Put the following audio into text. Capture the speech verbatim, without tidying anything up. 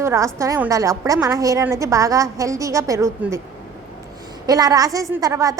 రాస్తూనే ఉండాలి. అప్పుడే మన హెయిర్ అనేది బాగా హెల్తీగా పెరుగుతుంది. ఇలా రాసేసిన తర్వాత.